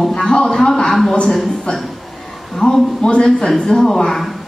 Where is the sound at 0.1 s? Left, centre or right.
Centre.